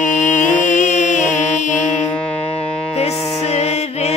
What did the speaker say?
तिस।